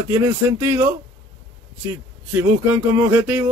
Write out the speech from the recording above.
Tienen sentido si buscan como objetivo.